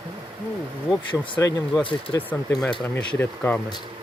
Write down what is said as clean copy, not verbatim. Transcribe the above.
Ну, в общем, в середньому 23 см між рядками.